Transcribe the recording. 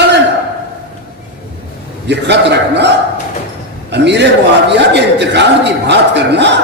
लेना, ये खत रखना, अमीर मुआविया के इंतकाल की बात करना।